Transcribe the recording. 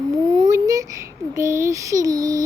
3 days.